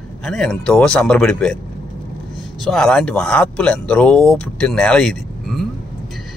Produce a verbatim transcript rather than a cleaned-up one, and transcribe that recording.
అని ఎంతో సంబరపడిపోయారు. సో అలాంటి మహాత్ములు ఎందరో పుట్టిన నేల ఇది.